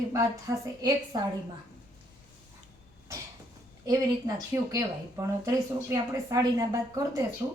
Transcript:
બાદ થશે એક સાડીમાં, એવી રીતના થયું કહેવાય. પણ 30 રૂપિયા આપણે સાડીના બાદ કરી દેશું.